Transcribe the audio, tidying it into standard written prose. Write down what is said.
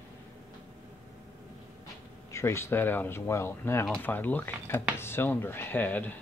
Trace that out as well. Now, if I look at the cylinder head,